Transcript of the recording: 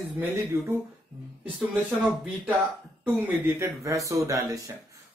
Is mainly due to stimulation of beta 2 mediated vasodilation.